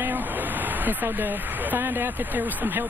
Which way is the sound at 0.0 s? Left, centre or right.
Right.